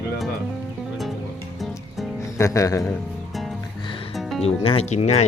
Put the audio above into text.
แล้วก็ไม่ต้องห่วง อยู่ง่ายกินง่าย